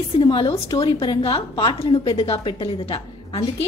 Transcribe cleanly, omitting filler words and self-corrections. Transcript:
ఈ సినిమాలో స్టోరీ పరంగా పాటలను పెద్దగా పెట్టలేదట. అందుకే.